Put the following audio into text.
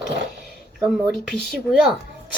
이건 머리 빗이고요.